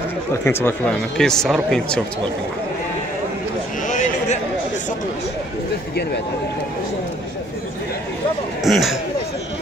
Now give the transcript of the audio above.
لكن تبارك الله هنا كاين الصغار وكاين التوب تبارك الله.